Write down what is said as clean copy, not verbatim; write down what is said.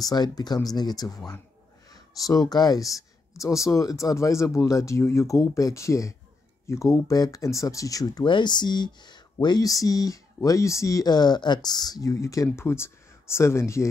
Side becomes negative 1. So guys, it's advisable that you go back here, you go back and substitute. Where you see x, you can put 7 here.